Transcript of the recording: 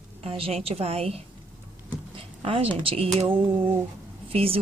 A gente vai... Ah, gente, e eu fiz